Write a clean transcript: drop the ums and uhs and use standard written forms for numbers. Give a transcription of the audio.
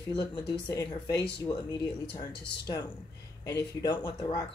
If you look Medusa in her face, you will immediately turn to stone. And if you don't want the rock